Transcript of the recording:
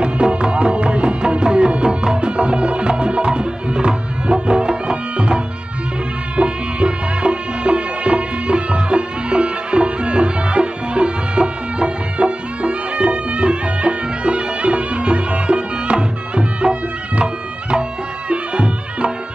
Aku wis.